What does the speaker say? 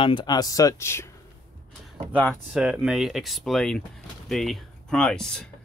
And as such, that may explain the price.